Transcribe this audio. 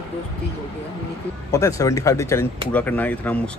दोस्ती हो गया। पता है 75 डे चैलेंज पूरा करना इतना मुश्किल।